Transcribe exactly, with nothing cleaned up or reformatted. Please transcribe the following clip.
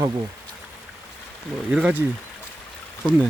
하고 뭐 여러 가지 좋네.